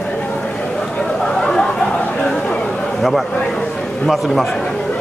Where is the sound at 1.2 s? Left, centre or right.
Centre.